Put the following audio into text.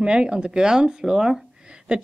Mary on the ground floor, the